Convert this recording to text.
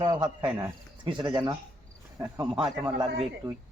ভাত খায় না, তুমি সেটা জানো। মাছ আমার লাগবে একটু।